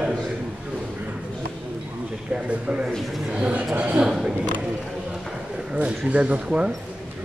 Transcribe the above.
Vabbè, ci vedo qua.